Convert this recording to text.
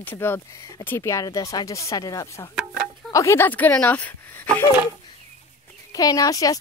To build a teepee out of this, I just set it up, so. Okay, that's good enough. Okay, now she has